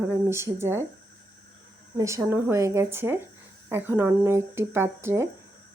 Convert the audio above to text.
মিশে যায়। মেশানো হয়ে গেছে। এখন অন্য একটি পাত্রে।